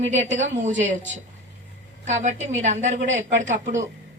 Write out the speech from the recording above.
Immediate గా move చేయొచ్చు. కాబట్టి మీరందరూ కూడా ఎప్పటికప్పుడు.